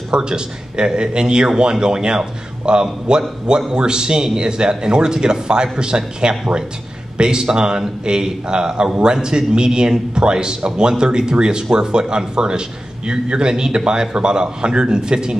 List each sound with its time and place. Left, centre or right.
0.1 s a man's voice: right